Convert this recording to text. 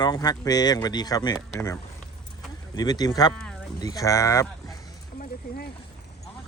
น้องฮักเพลงสวัสดีครับแม่แม่แหม่ม สวัสดีแม่ติมครับสวัสดีครับ เอามาเดี๋ยวถือให้